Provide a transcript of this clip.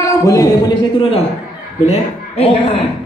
Boleh saya turun dah? Boleh? Eh, jangan.